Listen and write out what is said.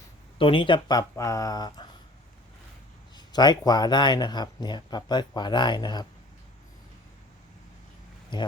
ตัวนี้จะปรับ ซ้ายขวาได้นะครับเนี่ยปรับซ้ายขวาได้นะครับ